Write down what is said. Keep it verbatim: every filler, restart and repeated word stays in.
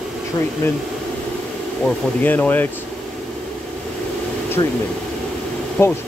treatment or for the N O X treatment, post.